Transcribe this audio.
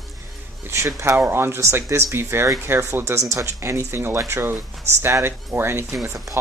It should power on just like this. Be very careful it doesn't touch anything electrostatic or anything with a